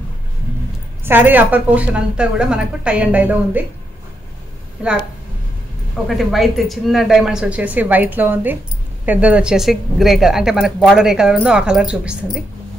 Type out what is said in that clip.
Sari upper portion అంతా కూడా మనకు టై అండ్ డైలో ఉంది. ఇలా ఒకటి వైట్ చిన్న డైమండ్స్ వచ్చేసి వైట్లో ఉంది, పెద్దది వచ్చేసి గ్రే కలర్, అంటే మనకు బార్డర్ ఏ కలర్ ఉందో ఆ కలర్ చూపిస్తుంది.